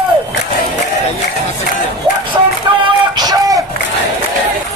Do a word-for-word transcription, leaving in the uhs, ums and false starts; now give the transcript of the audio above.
Action to action.